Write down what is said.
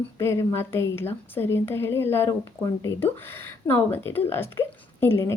ಬೇರೆ ಮಾತೇ ಇಲ್ಲ. ಸರಿ ಅಂತ ಹೇಳಿ ಎಲ್ಲರೂ ಒಪ್ಕೊಂಡಿದ್ದು. ನಾವು ಬಂದಿದ್ದು ಲಾಸ್ಟ್ಗೆ ಇಲ್ಲೇ.